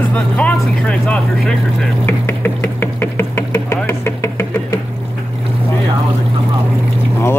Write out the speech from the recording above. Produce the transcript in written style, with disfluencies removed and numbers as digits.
The concentrates off your shaker table. I see. See how it come out. All